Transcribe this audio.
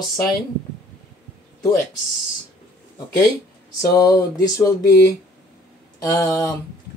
Cosine 2x. Okay, so this will be